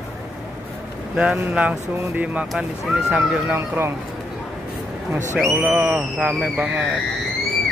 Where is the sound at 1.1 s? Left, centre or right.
Centre.